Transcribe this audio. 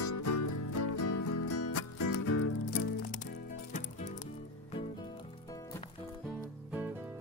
(no speech)